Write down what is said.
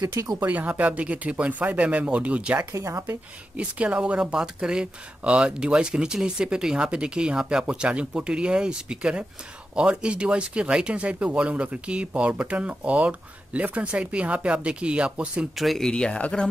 के ठीक ऊपर यहाँ पे आप देखिए 3.5 mm ऑडियो जैक है यहाँ पे। इसके अलावा अगर हम बात करें डिवाइस के निचले हिस्से पे तो यहाँ पे देखिए, यहाँ पे आपको charging port area है, स्पीकर है और इस डिवाइस के right hand side पे वॉल्यूम रकर की, पावर बटन और left hand side पे यहाँ पे आप देखिए ये आपको SIM tray area है। अगर हम